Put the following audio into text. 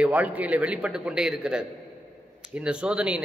வாழ்க்கையில வெளிப்பட்டு கொண்டே இருக்கிறது. இந்த சோதனை.